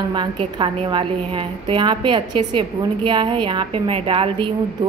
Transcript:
मांग के खाने वाले हैं। तो यहाँ पे अच्छे से भून गया है। यहाँ पे मैं डाल दी हूँ 2